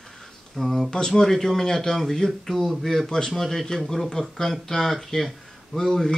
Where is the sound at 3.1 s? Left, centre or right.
Centre.